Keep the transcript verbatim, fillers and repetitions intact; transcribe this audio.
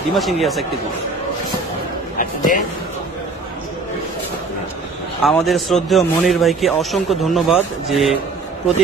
ডিমা চিংড়ি আছে এক কেজি। আমাদের শ্রদ্ধেয় মনির ভাইকে অসংখ্য ধন্যবাদ যে প্রতি।